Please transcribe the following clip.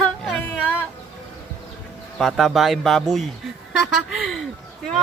Kaya. Patabain baboy. Si